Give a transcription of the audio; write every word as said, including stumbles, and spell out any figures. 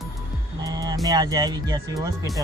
અને અમે આજે આવી ગયા છીએ હોસ્પિટલ.